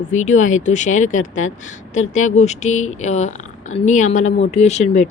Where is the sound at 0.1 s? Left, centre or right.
Left.